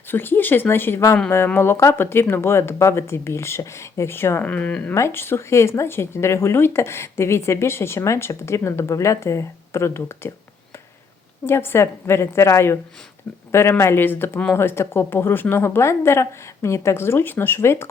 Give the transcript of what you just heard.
Сухіший, значить, вам молока потрібно буде додати більше. Якщо менш сухий, значить, регулюйте, дивіться, більше чи менше потрібно додати продуктів. Я все перетираю, перемелюю за допомогою такого погружного блендера. Мені так зручно, швидко.